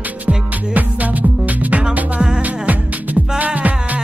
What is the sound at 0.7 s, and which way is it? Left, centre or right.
Music, right.